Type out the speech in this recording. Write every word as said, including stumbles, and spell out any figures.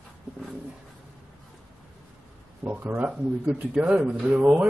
Lock her up and we'll be good to go with a bit of oil.